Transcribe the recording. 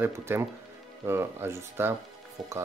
Putem ajusta focala.